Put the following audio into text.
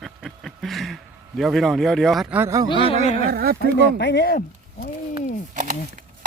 เดี๋ยวพี่น้องเดี๋ยวเดี๋ยวอัดอัดเอาอัดอัดอัดอัดถือกล้อง ไปแม่โอ้ย